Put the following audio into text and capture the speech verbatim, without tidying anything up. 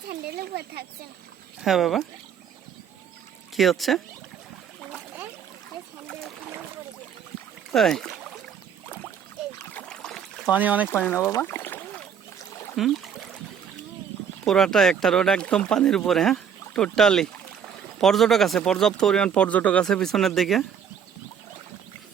স্যান্ডেলের উপর থাকছে না। হ্যাঁ বাবা, কি হচ্ছে? স্যান্ডেল উপরে। তাই পানি, অনেক পানি না বাবা? হুম, পুরাটা একটা রোড একদম পানির উপরে। হ্যাঁ, টোটালি পর্যটক আছে, পর্যাপ্ত পরিমাণ পর্যটক আছে পিছনের দিকে।